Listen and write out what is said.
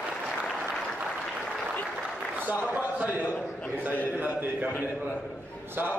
Sahabat saya, saya ni nanti kabinet pernah. Sahabat.